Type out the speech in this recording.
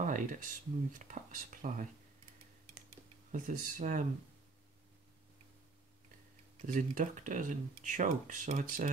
A smoothed power supply. But there's inductors and chokes, so it's a